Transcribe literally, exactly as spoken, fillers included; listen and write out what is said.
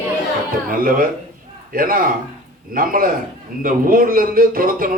கர்த்தர் நல்லவர். ஏன்னா நம்மளை இந்த ஊர்ல இருந்து துரத்தணும்.